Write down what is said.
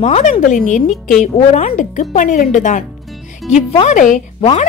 மாதங்களின் எண்ணிக்கை ஓராண்டுக்கு 12 தான். இவ்வாறே வான